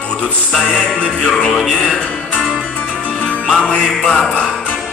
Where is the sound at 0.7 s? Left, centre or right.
Centre.